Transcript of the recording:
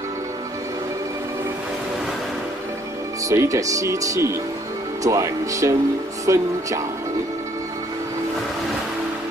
随着吸气，转身分掌。